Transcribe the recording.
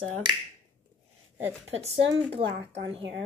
So let's put some black on here.